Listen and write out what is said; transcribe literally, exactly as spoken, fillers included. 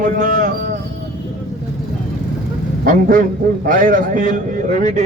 मधनं अंकुश आहेर असतील, रवी.